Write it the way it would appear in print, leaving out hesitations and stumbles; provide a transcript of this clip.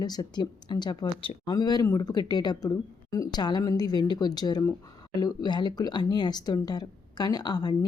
సత్యం అని చెప్పవచ్చు. స్వామివారి ముడుపు కట్టేటప్పుడు చాలామంది వెండి కొజ్జూరము, యాలకులు అన్నీ వేస్తుంటారు. కానీ అవన్నీ.